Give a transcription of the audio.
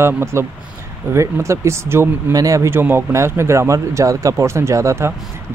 मतलब इस जो मैंने अभी जो मॉक बनाया उसमें ग्रामर ज़्यादा का पोर्शन ज़्यादा था।